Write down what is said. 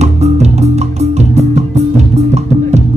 (no speech)